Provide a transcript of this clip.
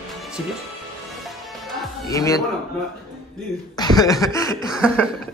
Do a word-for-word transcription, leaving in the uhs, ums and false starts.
Sitios. Y mi... Bueno, no.